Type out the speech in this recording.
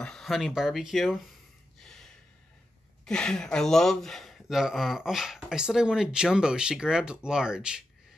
Honey barbecue. I love the, oh, I said I wanted jumbo. She grabbed large.